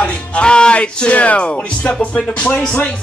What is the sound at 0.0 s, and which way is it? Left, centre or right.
Speech, centre.